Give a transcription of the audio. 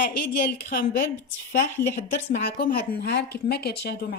ديال ال crumble بالتفاح اللي حضرت معكم هذا النهار كيف ما كتشاهدوا.